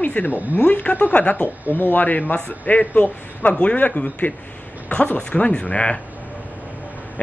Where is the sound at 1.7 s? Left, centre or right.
Left.